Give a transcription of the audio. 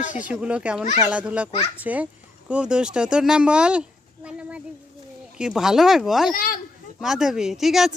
শিশুগুলো কেমন খেলাধুলা করছে, খুব দুষ্ট। তোর নাম বল। কি ভালো হয় বল। মাধবী, ঠিক আছে।